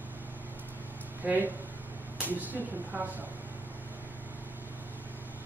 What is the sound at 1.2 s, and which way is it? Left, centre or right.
A man's voice, right.